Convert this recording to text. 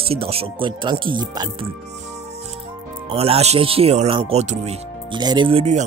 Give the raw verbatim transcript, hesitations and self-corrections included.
Dans son coin tranquille, il ne parle plus. On l'a cherché, on l'a encore trouvé. Il est revenu.